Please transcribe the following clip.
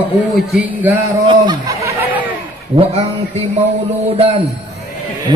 Ucing garong wa anti mauludan.